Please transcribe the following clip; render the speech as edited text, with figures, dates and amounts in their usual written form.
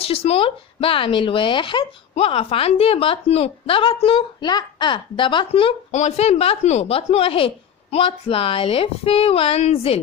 Small، بعمل واحد وقف عندي بطنه. ده بطنه؟ لا، ده بطنه. امال فين بطنه؟ بطنه اهي. واطلع الف وانزل.